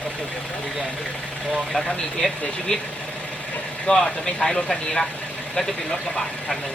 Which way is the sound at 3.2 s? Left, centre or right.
Left.